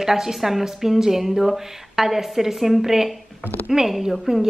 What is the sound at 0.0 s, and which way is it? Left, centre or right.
A woman's voice, centre.